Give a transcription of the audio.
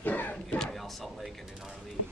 In Real Salt Lake and in our league.